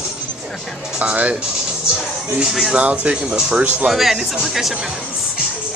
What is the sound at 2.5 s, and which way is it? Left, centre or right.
Speech, centre.